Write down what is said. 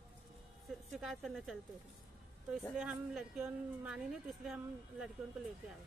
शिकायत करने चलते हैं। तो इसलिए हम लड़कियों मानी नहीं, तो इसलिए हम लड़कियों को लेके आए।